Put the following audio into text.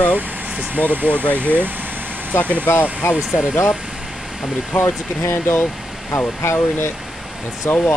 It's this motherboard right here. Talking about how we set it up, how many cards it can handle, how we're powering it, and so